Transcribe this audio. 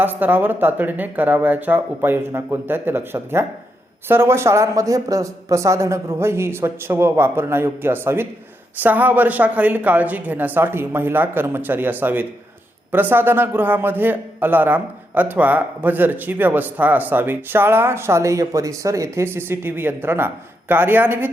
स्तरावर तातडीने करावयाच्या उपाययोजना कोणत्या ते लक्षात घ्या. सर्व शाळांमध्ये प्रसाधनगृह ही स्वच्छ व वापरण्यायोग्य असावीत. 6 वर्षाखालील काळजी घेण्यासाठी महिला कर्मचारी असावेत. प्रसाधनगृहामध्ये अलाराम अथवा बझरची व्यवस्था असावी. शाळा, शालेय परिसर येथे CCTV यंत्रणा कार्यान्वित.